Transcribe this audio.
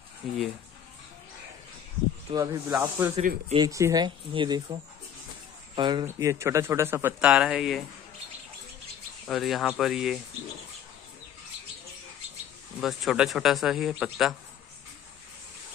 ये। तो अभी गुलाब फूल सिर्फ एक ही है, ये देखो। और ये छोटा छोटा सा पत्ता आ रहा है ये, और यहाँ पर ये बस छोटा छोटा सा ही है पत्ता।